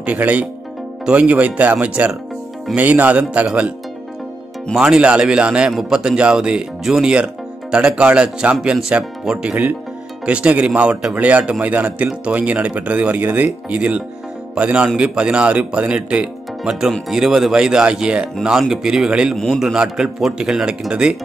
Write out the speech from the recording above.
போட்டிகளை துவங்கி வைத்த அமைச்சர் மெய்நாதன் தகவல். மாநில அளவிலான 35வது ஜூனியர் தடகள சாம்பியன்ஷிப் போட்டிகள் கிருஷ்ணகிரி மாவட்ட விளையாட்டு மைதானத்தில் துவங்கி நடைபெற்றது வருகிறது. இதில் 14, 16, 18 மற்றும் 20 வயது ஆகிய 4 பிரிவுகளில் 3 நாட்கள் போட்டிகள் நடக்கின்றது.